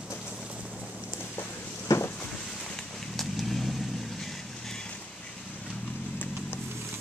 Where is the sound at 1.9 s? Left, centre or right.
Left.